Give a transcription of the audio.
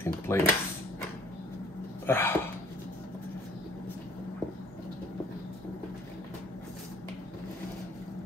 In place.